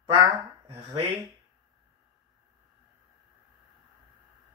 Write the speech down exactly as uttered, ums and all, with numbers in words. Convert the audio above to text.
Pa re.